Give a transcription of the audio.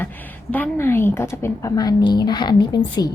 ด้านในก็จะเป็นประมาณนี้นะคะ อันนี้เป็นสี